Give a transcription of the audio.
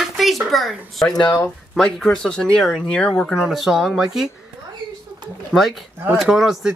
Your face burns. Right now, Mikey, Christos, and Nia are in here working on a song. Mikey? Mike, what's going on? It's the